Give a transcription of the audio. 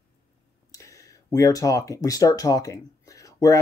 We start talking. Where